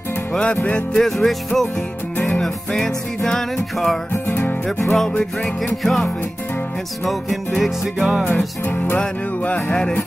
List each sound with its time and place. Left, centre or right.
0.3 s music: centre
0.9 s music: centre
4.1 s music: left
4.8 s music: centre
7.1 s music: centre
8.3 s music: left